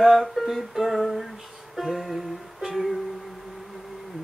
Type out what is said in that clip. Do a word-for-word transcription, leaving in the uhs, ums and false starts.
Happy birthday to.